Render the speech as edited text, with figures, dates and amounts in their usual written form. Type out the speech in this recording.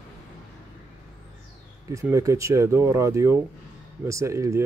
كيف ما كتشاهدوا راديو، مسائل ديال.